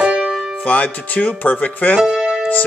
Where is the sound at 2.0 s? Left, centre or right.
Centre.